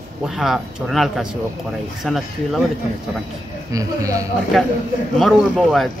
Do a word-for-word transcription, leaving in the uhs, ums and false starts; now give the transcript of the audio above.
Waxaa joornaalkaasi uu qoray sanadkii labadi kun iyo tobankii. Marka mar walba oo aad.